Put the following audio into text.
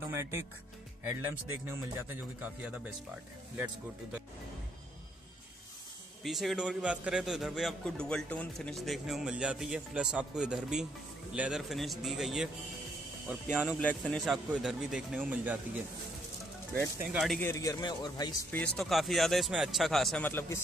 Automatic headlamps देखने को मिल जाते हैं, जो कि काफ़ी ज़्यादा बेस्ट पार्ट है। Let's go to the पीछे के डोर की बात करें तो इधर भी आपको dual tone finish देखने को मिल जाती है, प्लस आपको इधर भी लेदर फिनिश दी गई है और piano black finish आपको इधर भी देखने को मिल जाती है। बैठते हैं गाड़ी के रियर में और भाई स्पेस तो काफ़ी ज़्यादा इसमें अच्छा खासा है, मतलब कि।